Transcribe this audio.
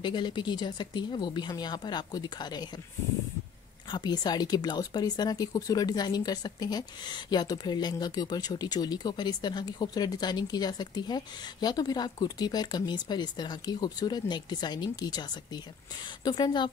गले पे की जा सकती है, वो भी हम यहाँ पर आपको दिखा रहे हैं। आप ये साड़ी के ब्लाउज़ पर इस तरह की खूबसूरत डिज़ाइनिंग कर सकते हैं, या तो फिर लहंगा के ऊपर छोटी चोली के ऊपर इस तरह की खूबसूरत डिज़ाइनिंग की जा सकती है, या तो फिर आप कुर्ती पर, कमीज़ पर इस तरह की खूबसूरत नेक डिज़ाइनिंग की जा सकती है। तो फ्रेंड्स, आप।